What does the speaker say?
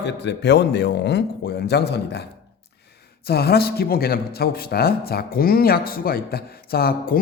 때 배운 내용, 그거 연장선이다. 자, 하나씩 기본 개념 잡읍시다. 자, 공약수가 있다. 자,